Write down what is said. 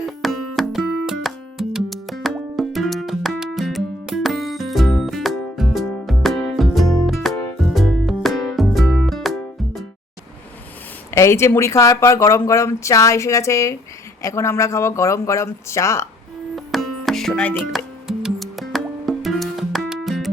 এই যে মুড়ি খাওয়ার পর গরম গরম চা এসে গেছে, এখন আমরা খাবো গরম গরম চা। শোনাই দেখবে।